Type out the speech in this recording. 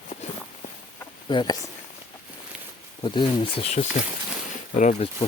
Вересня. Подивимося, що це робить по.